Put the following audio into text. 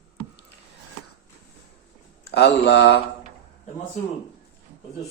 আল্লাহ। মাসুদ, ওই যে।